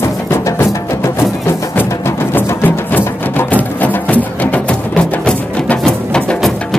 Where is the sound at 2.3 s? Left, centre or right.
Left.